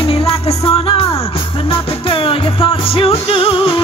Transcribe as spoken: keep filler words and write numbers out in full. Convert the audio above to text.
Me like a sauna, but not the girl you thought you knew.